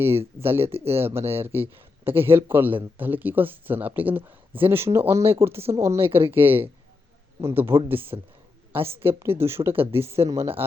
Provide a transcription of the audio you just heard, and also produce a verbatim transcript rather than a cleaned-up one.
জালিয়াতি মানে আর কি তাকে হেল্প করলেন, তাহলে কী করছেন আপনি? কিন্তু জেনে শুনে অন্যায় করতেছেন, অন্যায়কারীকে কিন্তু ভোট দিচ্ছেন। আজকে আপনি দুশো টাকা দিচ্ছেন মানে।